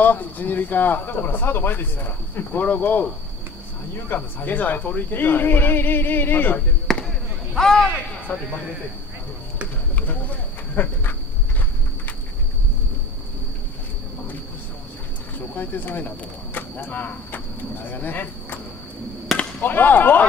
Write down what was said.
一、二塁か。でもほらサード前ですから。ゴロゴー。三遊間だ、三遊間。盗塁いけんじゃない。リーリーリーリーリー。サード前出てる。初回手下がりなんだろうな。あれがね。あ。